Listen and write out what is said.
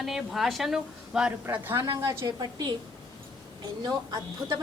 అనే భాషను వారు ప్రధానంగా చేపట్టి ఎన్నో అద్భుతమైన.